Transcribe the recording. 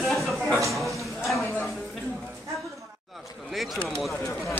Zašto? Neću vam otkriti.